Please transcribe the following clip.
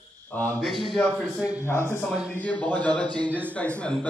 देख लीजिए आप फिर से ध्यान से समझ लीजिए, बहुत ज्यादा चेंजेस का इसमें अंतर।